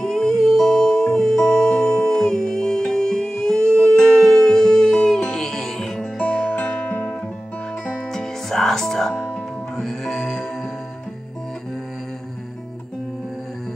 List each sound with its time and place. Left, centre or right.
0.0 s music: centre
8.1 s music: centre